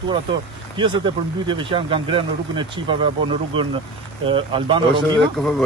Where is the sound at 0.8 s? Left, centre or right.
Centre.